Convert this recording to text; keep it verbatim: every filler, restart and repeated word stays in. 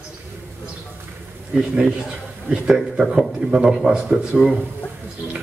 Ich nicht. Ich denke, da kommt immer noch was dazu.